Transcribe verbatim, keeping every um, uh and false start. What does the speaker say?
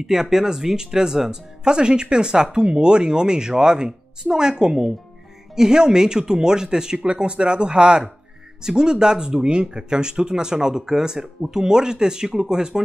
E tem apenas vinte e três anos. Faz a gente pensar, tumor em homem jovem? Isso não é comum. E realmente o tumor de testículo é considerado raro. Segundo dados do INCA, que é o Instituto Nacional do Câncer, o tumor de testículo corresponde